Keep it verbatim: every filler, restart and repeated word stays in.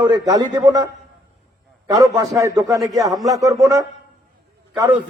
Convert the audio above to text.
কাউরে গালি দেব না, কারো বাসায় দোকানে গিয়ে হামলা করব না, কারো।